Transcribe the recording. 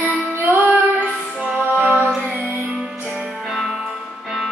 You're falling down.